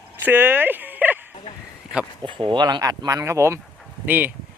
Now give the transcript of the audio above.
เสย ครับโอ้โหกำลังอัดมันครับผม นี่